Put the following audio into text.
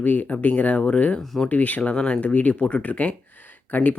அப்படிங்கிற ஒரு மோட்டிவேஷனில் தான் நான் இந்த வீடியோ போட்டுட்ருக்கேன். கண்டிப்பாக.